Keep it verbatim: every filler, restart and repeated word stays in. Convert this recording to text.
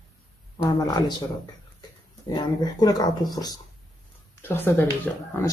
واعمل على شراكتك. يعني بيحكوا لك أعطوه فرصة، شخص هذا يرجع. أنا.